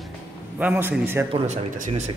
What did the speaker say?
Vamos a iniciar por las habitaciones.